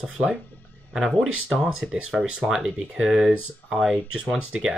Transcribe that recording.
Flow, and I've already started this very slightly because I just wanted to get